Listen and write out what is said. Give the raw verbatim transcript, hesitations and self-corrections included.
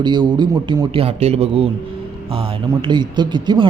एवढी मोठी मोठी हॉटेल बघून आयला म्हटलं इथं किती भाडं.